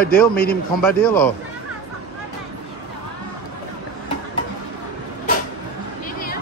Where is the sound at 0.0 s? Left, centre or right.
Left.